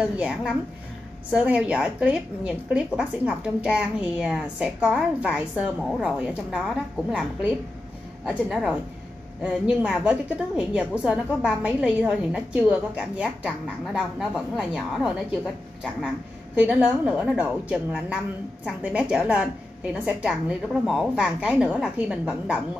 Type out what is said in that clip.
Đơn giản lắm. Sơ theo dõi clip, những clip của bác sĩ Ngọc trong trang thì sẽ có vài sơ mổ rồi ở trong đó đó, cũng làm clip ở trên đó rồi. Nhưng mà với cái kích thước hiện giờ của sơ nó có ba mấy ly thôi thì nó chưa có cảm giác trằn nặng nó đâu, nó vẫn là nhỏ thôi, nó chưa có trằn nặng. Khi nó lớn nữa, nó độ chừng là 5 cm trở lên thì nó sẽ trằn đi lúc nó mổ. Và cái nữa là khi mình vận động.